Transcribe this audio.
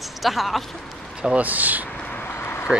Stop. Tell us. Great.